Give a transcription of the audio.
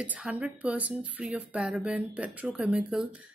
It's 100% free of paraben, petrochemical,